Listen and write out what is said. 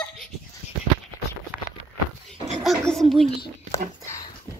Aku sembunyi.